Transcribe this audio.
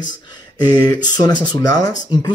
Zonas azuladas, incluso.